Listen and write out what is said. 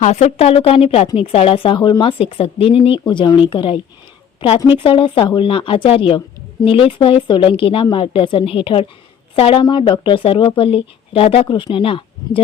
હાંસોટ તાલુકાની પ્રાથમિક શાળા સાહોલમાં શિક્ષક દિનની ઉજવણી કરાઈ. પ્રાથમિક શાળા સાહોલના આચાર્ય નિલેશભાઈ સોલંકીના માર્ગદર્શન હેઠળ શાળામાં ડોક્ટર સર્વપલ્લી રાધાકૃષ્ણના.